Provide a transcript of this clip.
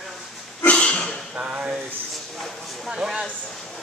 Nice. Come on, Russ.